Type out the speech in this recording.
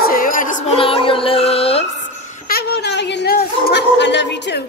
Too. I just want all your loves. I want all your loves. I love you too.